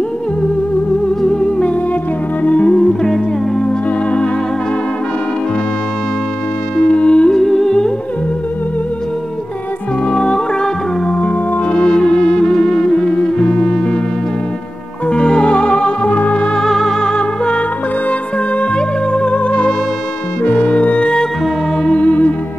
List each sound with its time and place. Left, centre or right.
1.2 s music: centre
2.4 s music: left
2.9 s music: centre
3.6 s music: left
6.8 s music: left
7.3 s music: centre
10.1 s music: centre
11.1 s music: left
11.7 s music: left
15.0 s music: left
16.5 s music: centre
18.6 s music: left